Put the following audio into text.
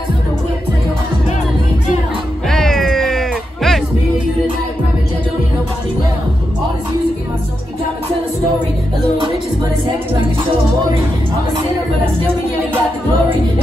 Hey! Hey! All this music in my soul, you gotta tell a story. A little riches, but it's hectic like a show of glory. I'm a sinner, but I still be giving God the glory.